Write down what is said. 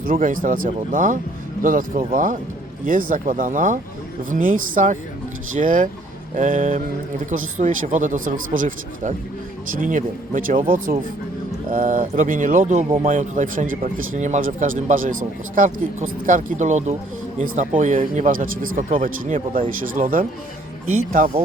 Druga instalacja wodna, dodatkowa, jest zakładana w miejscach, gdzie wykorzystuje się wodę do celów spożywczych, tak? Czyli nie wiem, mycie owoców, robienie lodu, bo mają tutaj wszędzie praktycznie niemalże w każdym barze są kostkarki do lodu, więc napoje, nieważne czy wyskokowe czy nie, podaje się z lodem. I ta woda